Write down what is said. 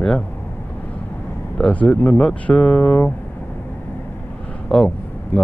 Yeah, that's it in a nutshell. Oh, no.